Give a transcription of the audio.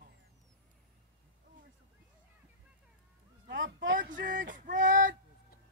Stop bunching, spread!